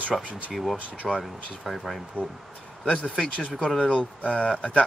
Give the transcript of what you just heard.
Disruption to you whilst you're driving, which is very, very important. So those are the features. We've got a little adapter.